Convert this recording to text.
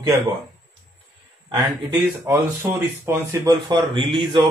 Glucagon, and it is also responsible for release of